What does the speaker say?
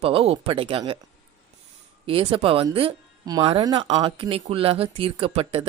ஒப்படைக்காங்க. ஏசப்பா வந்து மரண ஆக்கினைக்குள்ளாக தீர்க்கப்பட்டதை.